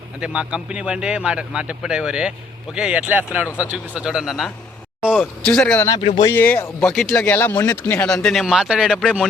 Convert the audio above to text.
అంటే మా కంపెనీ బండే, మా టిప్ప డ్రైవరే. ఓకే, ఎట్లా వేస్తున్నాడు ఒకసారి చూపిస్తా చూడండి అన్న. ఓ చూసారు కదన్నా, ఇప్పుడు పోయి బకెట్లోకి ఎలా మొన్నెత్తుకునేవాడు అంటే నేను మాట్లాడేటప్పుడే.